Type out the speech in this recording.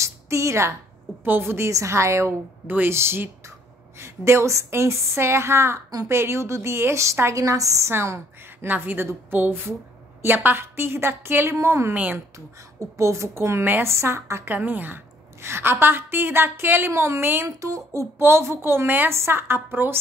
Tira o povo de Israel do Egito. Deus encerra um período de estagnação na vida do povo e a partir daquele momento o povo começa a caminhar. A partir daquele momento o povo começa a